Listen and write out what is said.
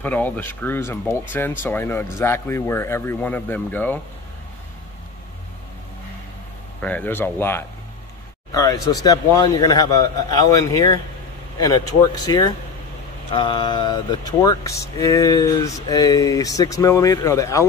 Put all the screws and bolts in so I know exactly where every one of them go. All right, there's a lot. All right, so step one, you're gonna have a Allen here and a Torx here. The Torx is a 6 millimeter, no, the Allen.